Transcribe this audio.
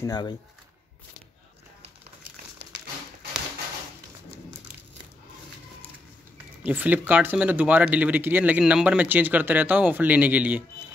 आ गई। ये फ़्लिपकार्ट से मैंने दोबारा डिलीवरी की है, लेकिन नंबर मैं चेंज करता रहता हूँ ऑफ़र लेने के लिए।